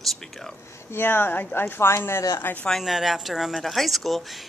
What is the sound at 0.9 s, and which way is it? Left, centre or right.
Speech, left.